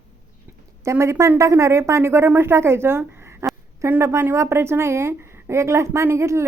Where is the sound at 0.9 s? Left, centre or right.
Right.